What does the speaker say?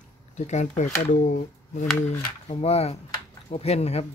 ที่การเปิดก็ดูมันจะมีคำว่า Open นะครับ